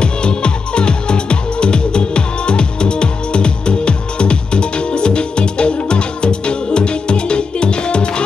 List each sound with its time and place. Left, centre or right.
0.0 s music: left